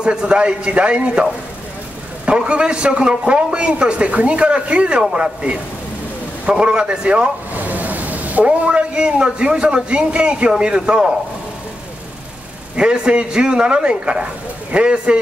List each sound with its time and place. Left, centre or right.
0.0 s a man's voice: centre
2.2 s a man's voice: right
7.5 s a man's voice: right; by 11.1 s centre
12.7 s a man's voice: centre